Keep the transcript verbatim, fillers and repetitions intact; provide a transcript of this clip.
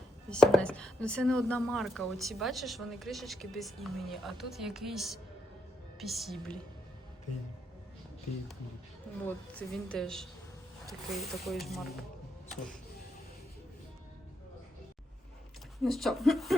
вісімнадцять. Ну це не одна марка. Оці, бачиш, вони кришечки без імені, а тут якийсь Пісіблі. Пі. Пі. От, він теж такий, такої ж марки. Сорт. Ну що,